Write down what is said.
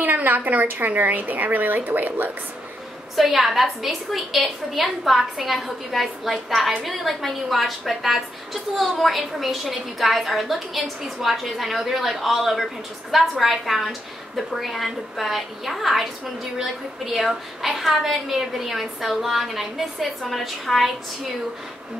I'm not going to return it or anything. I really like the way it looks. So yeah, that's basically it for the unboxing. I hope you guys like that. I really like my new watch, but that's just a little more information if you guys are looking into these watches. I know they're like all over Pinterest because that's where I found the brand, but yeah, I just want to do a really quick video. I haven't made a video in so long and I miss it, so I'm going to try to